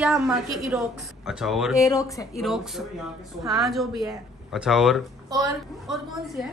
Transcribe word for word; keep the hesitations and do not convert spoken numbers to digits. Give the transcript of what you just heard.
Yamaha की इरोक्स। अच्छा और? एरोक्स है, इरोक्स। हाँ जो भी है। अच्छा और? और और कौन सी है?